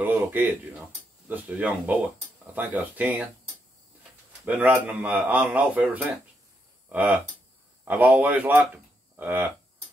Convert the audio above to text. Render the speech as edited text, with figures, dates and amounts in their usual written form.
A little kid, you know, just a young boy. I think I was 10. Been riding them on and off ever since. I've always liked them.